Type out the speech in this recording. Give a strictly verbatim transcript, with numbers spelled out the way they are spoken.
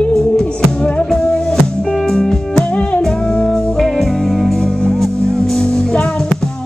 Forever and always.